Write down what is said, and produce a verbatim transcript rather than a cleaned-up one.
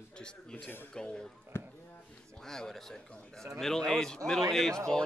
Just YouTube gold. I would have said calm down. Middle age, middle aged bald.